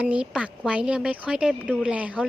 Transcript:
อันนี้ปักไว้เนี่ยไม่ค่อยได้ดูแลเขา